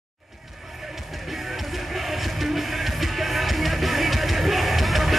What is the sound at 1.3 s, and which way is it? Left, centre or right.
Music, centre.